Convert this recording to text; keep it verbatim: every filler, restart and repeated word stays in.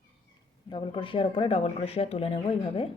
Double ক্রোয়েশিয়ার ওপরে double Croatia তুলে নেব এইভাবে।